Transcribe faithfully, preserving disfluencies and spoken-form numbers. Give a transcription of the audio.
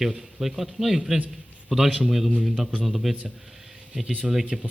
От флайкат. Ну і в принципі в подальшому, я думаю, він також знадобиться. Якісь великі.